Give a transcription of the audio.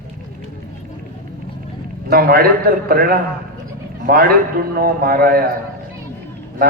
ನಾವು ಮಾಡಿದ್ದರ ಪರಿಣಾಮ. ಮಾಡಿದ್ದುಣ್ಣೋ ಮಾರಾಯ.